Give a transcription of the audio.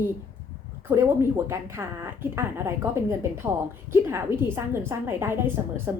เขาเรียกว่ามีหัวการค้า คิดอ่านอะไรก็เป็นเงินเป็นทอง คิดหาวิธีสร้างเงินสร้างรายได้ได้เสมอ